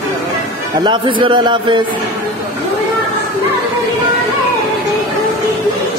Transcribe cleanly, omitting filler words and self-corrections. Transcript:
अल्लाह हाफिज करो, अल्लाह हाफिज।